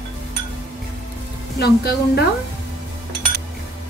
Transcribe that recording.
ଲଙ୍କାଗୁଣ୍ଡ।